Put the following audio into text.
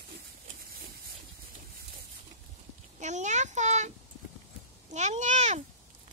Ням-няха. Ням-ням.